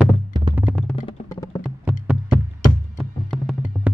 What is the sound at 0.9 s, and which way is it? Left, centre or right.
Music, centre.